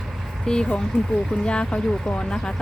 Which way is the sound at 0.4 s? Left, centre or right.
Centre.